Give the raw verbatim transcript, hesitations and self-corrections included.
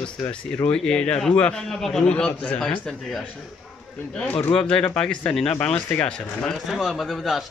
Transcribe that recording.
বুঝতে পারছি। এটা রুয়া রুহ আফজা, হ্যাঁ? পাকিস্তান থেকে আসে। ও, রুহ আফজা এটা পাকিস্তানি না, বাংলাদেশ থেকে আসে না? না? বাংলাদেশ থেকে মাঝে মাঝে আসে।